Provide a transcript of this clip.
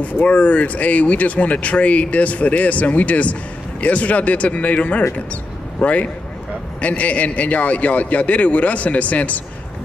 Words, hey, we just want to trade this for this, and we just, that's what y'all did to the Native Americans, right? Okay. And y'all did it with us in a sense.